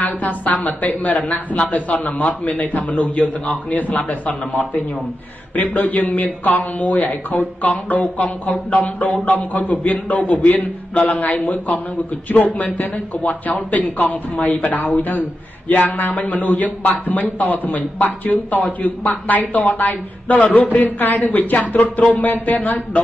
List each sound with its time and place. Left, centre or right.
0.0 s a sound: left
0.8 s a man's voice: left
5.6 s a man's voice: left